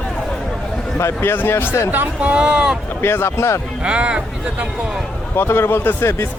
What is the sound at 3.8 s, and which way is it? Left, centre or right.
Speech, centre.